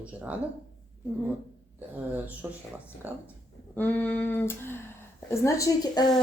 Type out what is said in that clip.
Дуже рада. Мгм. От. Що ще вас цікавить? Значить,